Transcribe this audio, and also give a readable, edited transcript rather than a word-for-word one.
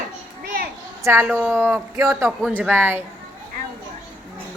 ચાલો, કયો તો કુંજભાઈ.